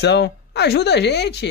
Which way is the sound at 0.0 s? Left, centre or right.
Left.